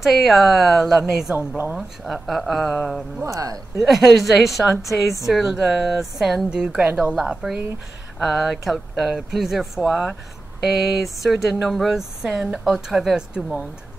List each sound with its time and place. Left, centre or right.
0.0 s speech: centre
3.3 s speech: right
3.8 s speech: centre
4.8 s speech: left
5.2 s speech: centre